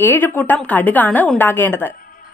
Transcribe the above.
7 കൂട്ടം കടുകാണ് ഉണ്ടാകേണ്ടത്.